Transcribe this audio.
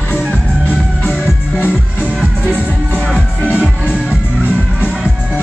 This time for Africa.